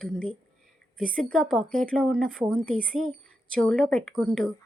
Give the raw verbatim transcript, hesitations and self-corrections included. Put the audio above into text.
విసుగ్గా పాకెట్లో ఉన్న ఫోన్ తీసి చెవుల్లో పెట్టుకుంటూ.